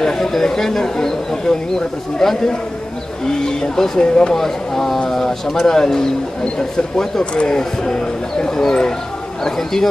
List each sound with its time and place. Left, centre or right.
0.0 s speech: centre
4.4 s speech: centre